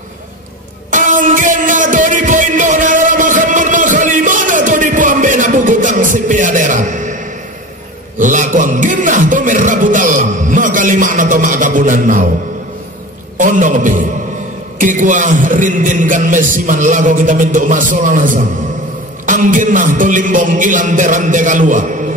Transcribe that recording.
Anggenna to dipoindo'na rara makamban makalimana to dipoambe'na buku tang sipeaderan. Lako anggenna to merrapu tallang, makalima'na to ma'kapunan ao'. Ondongpi, kikua rintinkan messiman lako kita mintu' massola nasang. Anggenna to limbong ilan te rante kalua'.